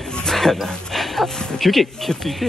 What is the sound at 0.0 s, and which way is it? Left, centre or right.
Speech, centre.